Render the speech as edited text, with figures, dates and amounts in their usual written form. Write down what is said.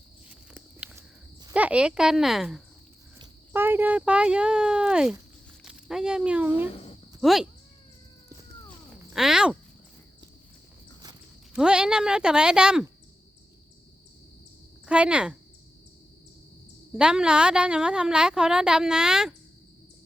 จะเอ๋กันน่ะ ไปเลยไปเลย ไอ้ยายเมียวเมียวเฮ้ย อ้าว เฮ้ยไอ้นั่นมันเอาจากไหนไอ้ดำ ใครน่ะ ดำเหรอดำอย่ามาทำร้ายเขานะดำนะ